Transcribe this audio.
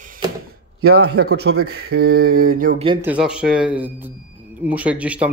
Ja jako człowiek nieugięty zawsze muszę gdzieś tam